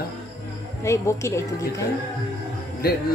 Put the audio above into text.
Ay, bukid ay tugikan. Di.